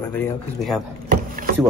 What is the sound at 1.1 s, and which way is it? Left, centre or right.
Rowboat, right.